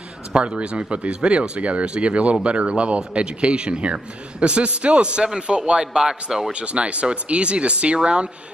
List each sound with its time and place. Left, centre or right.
0.6 s a man's voice: right
5.1 s a man's voice: right
6.5 s a man's voice: right